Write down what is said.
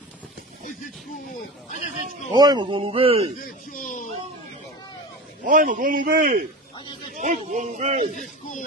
Ajmo, golube! Ajmo, golube! Ajmo, golube!